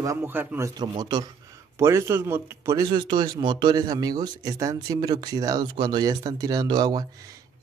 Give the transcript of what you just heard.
Va a mojar nuestro motor. Por eso estos motores, amigos, están siempre oxidados cuando ya están tirando agua.